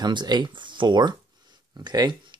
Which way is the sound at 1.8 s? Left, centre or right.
Right.